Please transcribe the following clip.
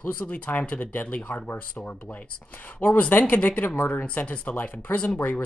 Conclusively timed to the deadly hardware store blaze. Ohr was then convicted of murder and sentenced to life in prison, where he